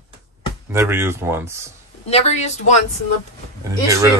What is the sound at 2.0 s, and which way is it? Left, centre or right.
Speech, centre.